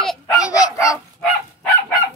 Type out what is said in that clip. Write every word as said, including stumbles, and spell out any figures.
Leave it off.